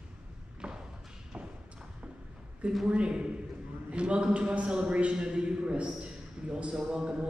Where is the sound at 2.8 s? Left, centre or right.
Right.